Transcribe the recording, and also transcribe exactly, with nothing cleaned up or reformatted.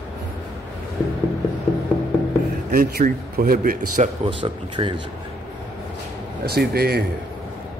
Entry prohibited except for accepted transit. Let's see if they in here.